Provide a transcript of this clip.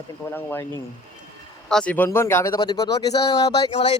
Walang warning. Ah, si Bonbon, gamit na pa di Bonbon. Okay, sa mga bike nga walay.